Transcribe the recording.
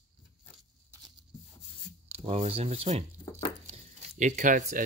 What was in between? It cuts at